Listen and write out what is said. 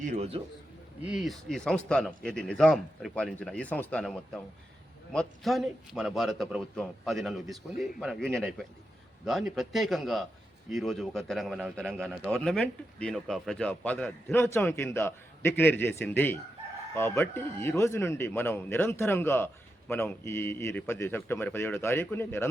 ఈరోజు ఈ సంస్థానం ఏది నిజాం పరిపాలించిన ఈ సంస్థానం మొత్తాన్ని మన భారత ప్రభుత్వం ఆధీనంలోకి తీసుకుంది, మన యూనియన్ అయిపోయింది. దాన్ని ప్రత్యేకంగా ఈరోజు ఒక తెలంగాణ గవర్నమెంట్ దీని ఒక ప్రజాపాలన దినోత్సవం కింద డిక్లేర్ చేసింది. కాబట్టి ఈ రోజు నుండి మనం నిరంతరంగా మనం ఈ సెప్టెంబర్ 17వ తారీఖుని.